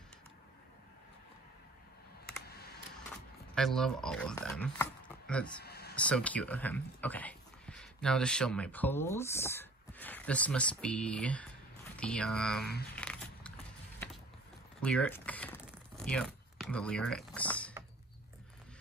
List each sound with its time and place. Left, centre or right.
2.4 s computer keyboard: left
3.5 s speech: centre
5.6 s a sound: left
5.9 s speech: centre
12.9 s a sound: centre
14.8 s speech: centre